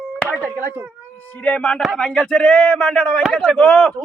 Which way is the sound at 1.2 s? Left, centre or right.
Centre.